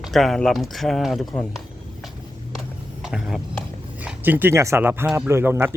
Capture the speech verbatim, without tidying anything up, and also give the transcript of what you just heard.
การล้ำค่าทุกคน นะครับ จริงๆอ่ะสารภาพเลยเรานัด